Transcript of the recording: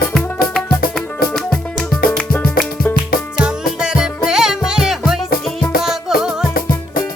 চাঁদের প্রেমে হইছি পাগল।